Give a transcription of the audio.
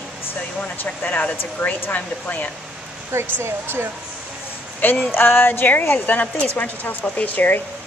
So you want to check that out. It's a great time to plant. Great sale, too. And Jerry has done up these. Why don't you tell us about these, Jerry?